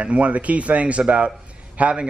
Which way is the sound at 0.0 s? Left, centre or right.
Right.